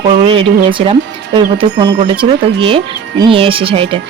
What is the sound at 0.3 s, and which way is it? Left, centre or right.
Speech, right.